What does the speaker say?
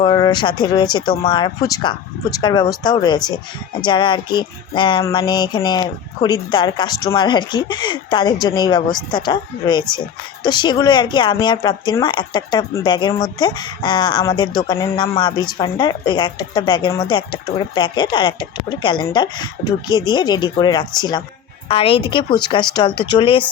সাথে রয়েছে তোমার ফুচকার ব্যবস্থাও রয়েছে। যারা আর কি মানে এখানে খরিদ্দার কাস্টমার আর কি, তাদের জন্য এই ব্যবস্থাটা রয়েছে। তো সেগুলোই আর কি আমি আর প্রাপ্তির মা একটা একটা ব্যাগের মধ্যে, আমাদের দোকানের নাম মা বীজ ভাণ্ডার, ওই একটা একটা ব্যাগের মধ্যে একটা একটা করে প্যাকেট আর একটা একটা করে ক্যালেন্ডার ঢুকিয়ে দিয়ে রেডি করে রাখছিলাম। আর এইদিকে ফুচকা স্টল তো চলে এসেছে।